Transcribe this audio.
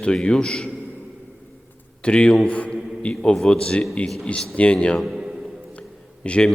To już triumf i owoc ich istnienia. Ziemia.